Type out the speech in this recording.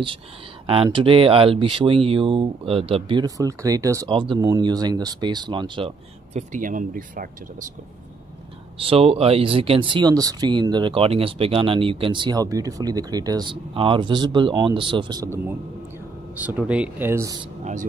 And today I'll be showing you the beautiful craters of the moon using the Space Launcher 50mm refractor telescope. So as you can see on the screen, the recording has begun and you can see how beautifully the craters are visible on the surface of the moon. So today is, as you